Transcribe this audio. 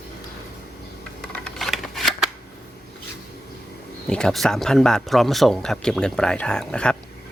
นี่ครับ 3,000 บาทพร้อมส่งครับ เก็บเงินปลายทางนะครับ